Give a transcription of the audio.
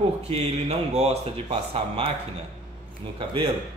Porque ele não gosta de passar máquina no cabelo?